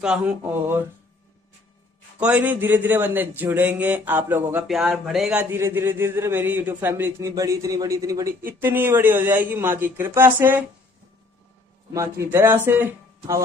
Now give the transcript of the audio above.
हूँ और कोई नहीं, धीरे धीरे बंदे जुड़ेंगे, आप लोगों का प्यार बढ़ेगा धीरे धीरे धीरे धीरे। मेरी यूट्यूब फैमिली इतनी बड़ी इतनी बड़ी इतनी बड़ी इतनी बड़ी हो जाएगी माँ की कृपा से, माँ की दया से।